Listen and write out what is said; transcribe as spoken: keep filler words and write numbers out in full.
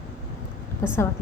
कसा वाटला?